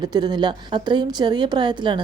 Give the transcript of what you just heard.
എടുത്തിരുന്നില്ല. അത്രയും ചെറിയ പ്രായത്തിലാണ്.